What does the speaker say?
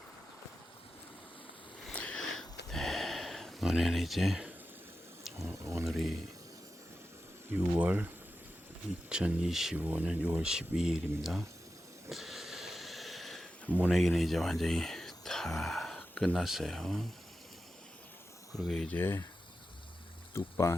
네, 논에는 이제 오늘이 6월 2025년 6월 12일입니다. 모내기는 이제 완전히 다 끝났어요. 그리고 이제 뚝방.